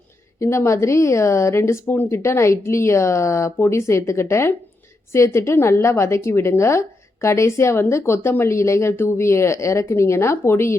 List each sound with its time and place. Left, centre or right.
0.3 s a woman's voice: left